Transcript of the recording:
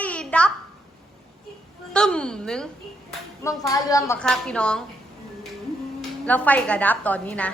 ดับ ตึ้มหนึ่ง เมืองฟ้าเลื่อมบักคักพี่น้อง แล้วไฟก็ดับตอนนี้นะ